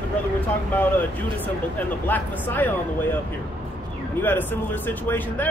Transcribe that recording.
The brother, we're talking about Judas and the Black Messiah on the way up here. And you had a similar situation there.